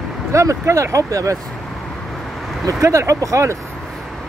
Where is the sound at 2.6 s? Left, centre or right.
Right.